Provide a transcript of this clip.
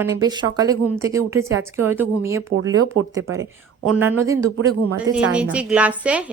মানে বেশ সকালে ঘুম থেকে উঠেছে, আজকে হয়তো ঘুমিয়ে পড়লেও পড়তে পারে, অন্যান্য দিন দুপুরে ঘুমাতে চায় না। নিয়েছি গ্লাসে।